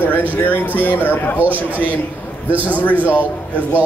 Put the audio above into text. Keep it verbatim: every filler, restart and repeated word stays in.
Our engineering team and our propulsion team, this is the result, as well.